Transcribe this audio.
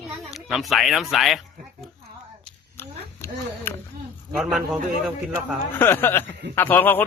น้ำใส น้ำใส ถอนมันของตัวเองต้องกินเหล้าขาว ถ้าถอนของคน